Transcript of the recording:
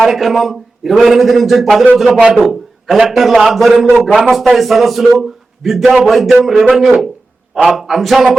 కార్యక్రమం 28 నుంచి 10 రోజుల పాటు కలెక్టర్ల ఆధ్వర్యంలో గ్రామస్థాయి సదస్సులు, విద్య, వైద్యం, రెవెన్యూ అంశాలపై.